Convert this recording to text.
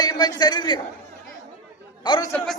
ಹಿಂಬಂದ್ ಸರಿ, ಅವರು ಸ್ವಲ್ಪ.